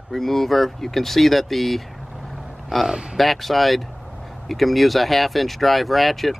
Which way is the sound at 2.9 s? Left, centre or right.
Right.